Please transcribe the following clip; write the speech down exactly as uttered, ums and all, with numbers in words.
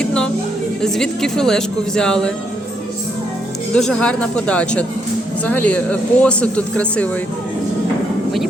Видно, звідки філешку взяли. Дуже гарна подача. Взагалі, е, посуд тут красивий. Мені.